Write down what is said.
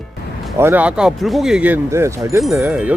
아니, 아까 불고기 얘기했는데 잘 됐네.